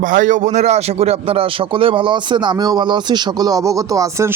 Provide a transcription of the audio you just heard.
ভাই ও বোনেরা, আশা করি আপনারা সকলে ভালো আছেন, আমিও ভালো আছি। সকলে অবগত আছেন।